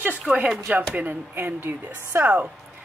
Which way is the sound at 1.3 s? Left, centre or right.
Right.